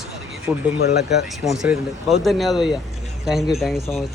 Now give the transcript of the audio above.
ഫുഡും വെള്ളമൊക്കെ സ്പോൺസർ ചെയ്തിട്ടുണ്ട്. ബഹുത് ധന്യവാദ് ഭയ്യ. Thank you, thank you so much.